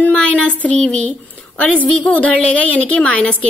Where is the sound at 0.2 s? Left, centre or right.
Left.